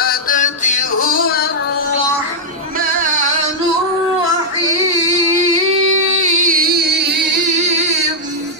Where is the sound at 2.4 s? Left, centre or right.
Right.